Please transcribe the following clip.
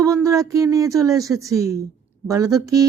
বন্ধুরা, কি নিয়ে চলে এসেছি বলো তো কি?